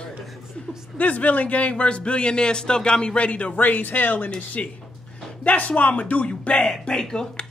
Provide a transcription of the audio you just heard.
This villain gang versus billionaire stuff got me ready to raise hell in this shit. That's why I'ma do you bad, Baker.